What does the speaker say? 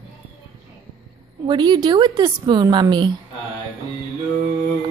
What do you do with this spoon, Mommy? I.